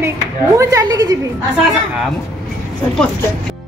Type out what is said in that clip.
ମୁଁ ଚାଲିକି ଯିବି।